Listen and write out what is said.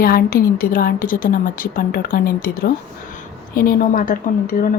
Aunty ನಿಂತಿದ್ರು. Aunty ಜೊತೆ ನಮ್ಮ ಅಜ್ಜಿ ಪಂಟ್ ಹೊಡ್ಕೊಂಡು ನಿಂತಿದ್ರು. ಏನೇನೋ ಮಾತಾಡ್ಕೊಂಡು ನಿಂತಿದ್ರು.